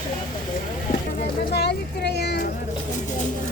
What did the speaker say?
Bye-bye, Traya.